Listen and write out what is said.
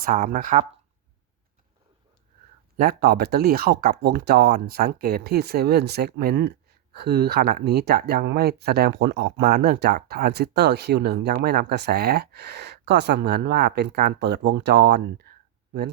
3 นะครับ และต่อแบตเตอรี่เข้ากับวงจร สังเกตที่ 7 segment คือขณะนี้จะยังไม่แสดงผลออกมาเนื่องจากทรานซิสเตอร์ Q1 ยังไม่นำกระแส ก็เสมือนว่าเป็นการเปิดวงจร เหมือน